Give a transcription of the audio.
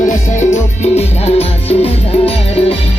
रसाई गोपीका आँसु।